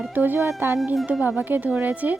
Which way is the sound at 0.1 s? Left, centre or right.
Right.